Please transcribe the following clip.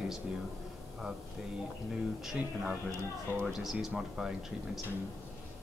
View of the new treatment algorithm for disease-modifying treatments in